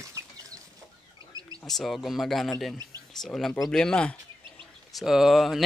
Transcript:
So gumagana din. So walang problema. So.